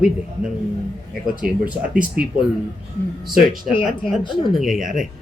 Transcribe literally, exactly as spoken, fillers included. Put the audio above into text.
Eh, ng echo chamber. So at least people search na Pay an- an- ano nangyayari.